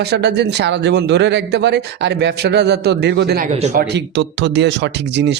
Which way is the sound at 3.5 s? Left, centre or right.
Right.